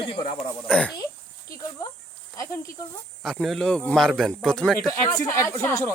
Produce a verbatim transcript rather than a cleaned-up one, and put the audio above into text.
কি করে আবার আবার কি কি করব এখন? কি করব? আপনি হলো মারবেন প্রথমে একটা। এটা এক সিন, এক, শোনো শোনো।